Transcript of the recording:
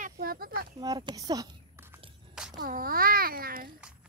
Bu apa, Pak? Markeso. Oh, alah.